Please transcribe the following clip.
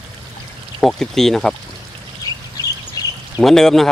64 นะครับ เหมือนเดิมนะครับ